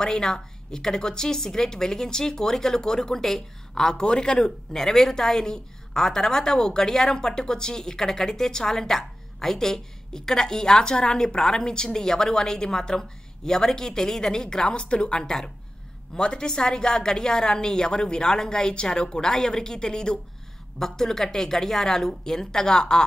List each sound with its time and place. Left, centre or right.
0.0 s a woman's voice: centre
4.5 s a woman's voice: centre